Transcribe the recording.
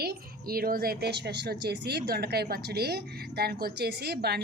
ఈరోజు అయితే స్పెషల్ వచ్చేసి దొండకాయ పచ్చడి. దానికి వచ్చేసి.